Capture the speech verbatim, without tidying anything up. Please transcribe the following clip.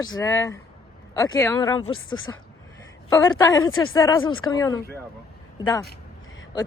Вже. Окей, on rembourse tout ça. Повертаємо це все разом з камйоном. Да. От.